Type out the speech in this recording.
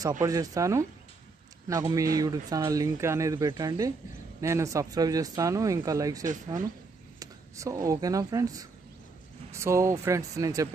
Support చేస్తాను. నాకు మీ YouTube channel link అనేది పెట్టండి, నేను సబ్స్క్రైబ్ చేస్తాను, ఇంకా లైక్ చేస్తాను. సో ఓకేనా friends? So friends, నేను చెప్పే.